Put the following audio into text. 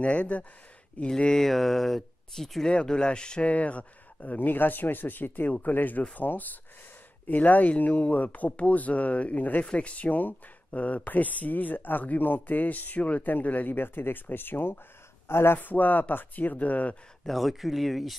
Il est titulaire de la chaire Migration et Société au Collège de France. Et là, il nous propose une réflexion précise, argumentée sur le thème de la liberté d'expression, à la fois à partir d'un recul